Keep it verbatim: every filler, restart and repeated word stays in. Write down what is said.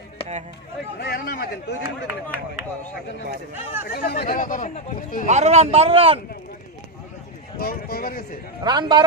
বারো রান, বারো run, run বারো।